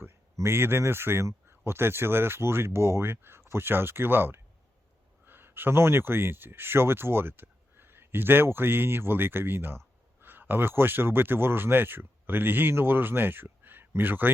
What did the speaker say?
Мій єдиний син, отець Філарет, служить Богові в Почаївській лаврі. Шановні українці, що ви творите? Йде в Україні велика війна. А ви хочете робити ворожнечу, релігійну ворожнечу між українцями.